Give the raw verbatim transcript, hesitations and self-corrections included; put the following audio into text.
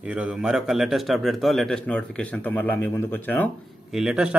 ఈరోజు మరొక latest అప్డేట్తో, latest నోటిఫికేషన్తో మరలా మీ ముందుకు వచ్చాను. ఈ లేటెస్ట్.